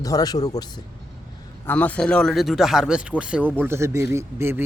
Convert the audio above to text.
ধরা শুরু করছে। আমার ছেলে অলরেডি দুইটা হারভেস্ট করছে, ও বলতেছে বেবি বেবি।